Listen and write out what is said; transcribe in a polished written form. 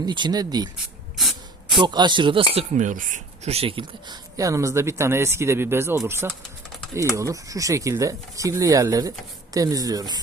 İçine değil. Çok aşırı da sıkmıyoruz. Şu şekilde. Yanımızda bir tane eski de bir bez olursa iyi olur. Şu şekilde kirli yerleri temizliyoruz.